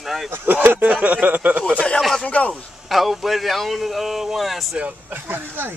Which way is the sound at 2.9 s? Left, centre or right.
Centre.